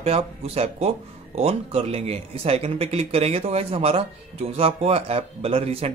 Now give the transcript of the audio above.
पे आप उस ऐप को ऑन कर लेंगे। इस आइकन पे क्लिक करेंगे तो गाइस हमारा जो सा आपको app blur recent.